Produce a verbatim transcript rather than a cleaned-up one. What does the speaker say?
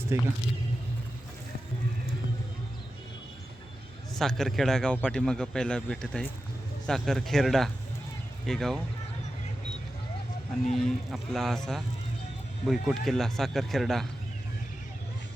दिसतंय का? साखरखेडा गाव पाठीमागं पहिला भेटत आहे. साखरखेर्डा हे गाव आणि आपला असा भुईकोट किल्ला साखरखेर्डा.